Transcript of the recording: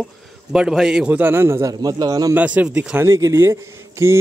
But भाई एक होता ना नज़र मत लगाना, मैं सिर्फ दिखाने के लिए कि।